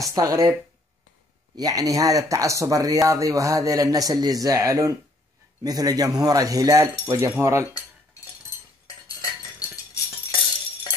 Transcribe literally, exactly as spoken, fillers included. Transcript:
استغرب يعني هذا التعصب الرياضي وهذا الناس اللي يزعلون مثل جمهور الهلال وجمهور ال...